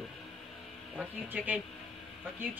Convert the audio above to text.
Fuck you, chicken. Fuck you,